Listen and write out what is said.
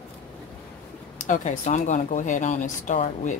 Okay, so I'm going to go ahead on and start with